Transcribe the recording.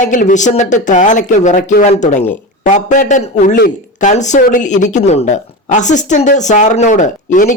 വിശന്നിട്ട് കാലൊക്കെ വിറയ്ക്കുവാൻ തുടങ്ങി. പപ്പേട്ടൻ ഉള്ളിൽ കൺസോളിൽ ഇരിക്കുന്നുണ്ട്. അസിസ്റ്റന്റ് സാറിനോട്.